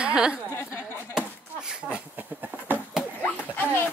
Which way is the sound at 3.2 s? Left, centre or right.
Left.